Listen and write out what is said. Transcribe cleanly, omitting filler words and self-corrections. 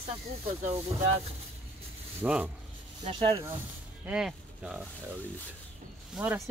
Sam kupa za ovog ludaka. Znam. Za šareno. E. Ja, evo vidite. Mora.